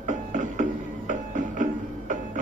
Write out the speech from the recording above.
(no speech)